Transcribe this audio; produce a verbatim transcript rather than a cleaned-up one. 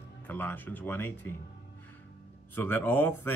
Colossians one eighteen. So that all things